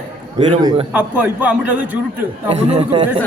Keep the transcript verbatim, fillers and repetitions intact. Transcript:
விரும்பு. அப்போ இப்போ அம்பிட்டது சுருட்டு. நான் ஒன்று பேச.